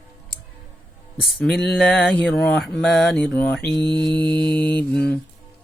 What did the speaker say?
বিসমিল্লাহির রহমানির রহিম।